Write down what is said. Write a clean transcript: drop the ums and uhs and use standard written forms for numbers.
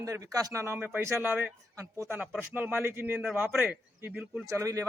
અંદર વિકાસના નામે પૈસા લાવે અને પોતાના પર્સનલ માલિકીની અંદર વાપરે, એ બિલકુલ ચલાવી લેવા.